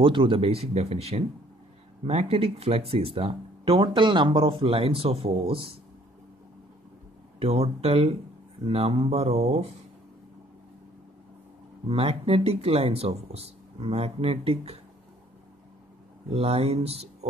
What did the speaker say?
Go through the basic definition. Magnetic flux is the total number of lines of force, total number of magnetic lines of force, magnetic lines.